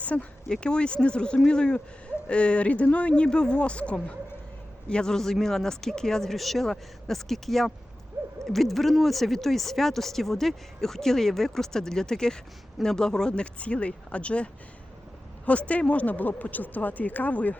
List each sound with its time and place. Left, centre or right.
0.0 s speech: left
0.4 s speech: centre; by 17.6 s left